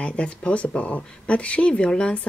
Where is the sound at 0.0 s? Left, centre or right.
Left.